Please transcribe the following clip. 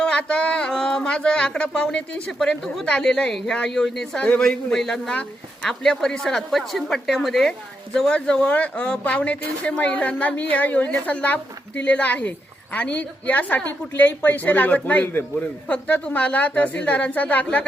आता माझा आकडा 275 पर्यंत होत आलेला आहे. ह्या योजनेचा महिलांना आपल्या परिसरात पश्चिम पट्ट्यामध्ये जवळजवळ 275 महिलांना मी या योजनेचा लाभ दिलेला आहे आणि यासाठी कुठलेही पैसे लागत नाही. फक्त तुम्हाला तहसीलदारांचा दाखला.